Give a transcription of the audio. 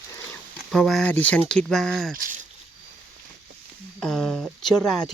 เพราะว่าดิฉันคิดว่า เชื้อรา